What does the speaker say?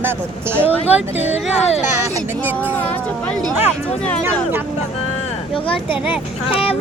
요거트를 빨리 요거트를.